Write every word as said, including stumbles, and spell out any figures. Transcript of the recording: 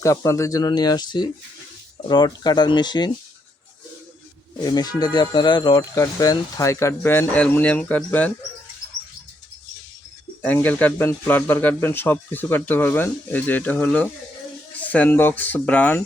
আপনাদের জন্য নিয়ে আসছি রড কাটার মেশিন। এই মেশিনটা দিয়ে আপনারা রড কাটবেন, থাই কাটবেন, অ্যালুমিনিয়াম কাটবেন, অ্যাঙ্গেল কাটবেন, ফ্ল্যাট বার কাটবেন, সব কিছু কাটতে পারবেন। এই যে এটা হলো স্যান্ডবক্স ব্র্যান্ড।